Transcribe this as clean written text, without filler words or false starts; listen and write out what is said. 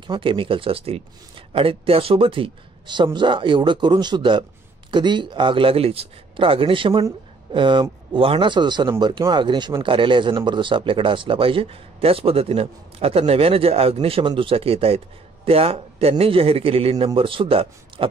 किंवा केमिकल्स असतील. आणि त्यासोबतही समजा एवढं करूनसुद्धा कधी आग लागलीच तर अग्निशमन वाहनाचा जसा नंबर किंवा अग्निशमन कार्यालयाचा नंबर जसा आपल्याकडे असला पाहिजे, त्याच पद्धतीनं आता नव्यानं जे अग्निशमन दुचाकी येत आहेत त्यांनी जाहीर केलेली नंबरसुद्धा.